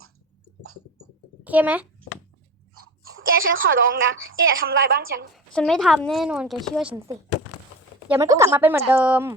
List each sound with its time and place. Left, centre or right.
1.5 s a child's voice: centre
2.7 s speech: right
4.6 s a woman's voice: right
5.5 s speech: centre
8.1 s a woman's voice: centre